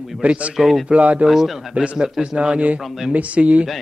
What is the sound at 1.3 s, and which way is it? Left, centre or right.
Speech, centre.